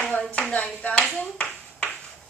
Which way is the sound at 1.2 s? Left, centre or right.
Left.